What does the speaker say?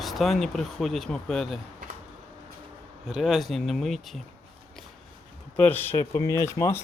Стані приходять мопеди. Грязні, немиті. По-перше, поміняти масло.